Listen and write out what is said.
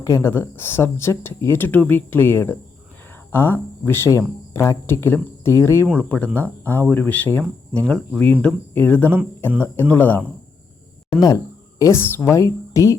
ഓർക്കേണ്ടത് subject yet to be cleared, ആ വിഷയം പ്രാക്ടിക്കലും തിയറിയും ഉൾപ്പെടുന്ന ആ ഒരു വിഷയം നിങ്ങൾ വീണ്ടും എഴുതണം എന്നുള്ളതാണ്. എന്നാൽ SYT.